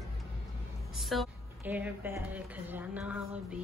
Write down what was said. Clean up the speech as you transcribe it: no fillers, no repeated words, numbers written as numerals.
So airbag, cause y'all know how it be.